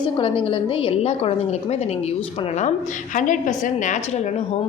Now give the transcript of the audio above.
குழந்தைங்கலேருந்து எல்லா குழந்தைங்களுக்குமே இதை நீங்கள் யூஸ் பண்ணலாம். 100% நேச்சுரலான ஹோம்.